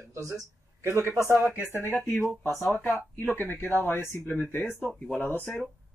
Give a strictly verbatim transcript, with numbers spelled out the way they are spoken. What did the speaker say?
Entonces, ¿qué es lo que pasaba? Que este negativo pasaba acá y lo que me quedaba es simplemente esto, igualado a cero.